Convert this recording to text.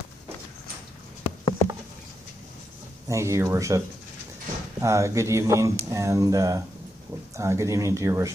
Thank you, Your Worship. Good evening, and good evening to Your Worship.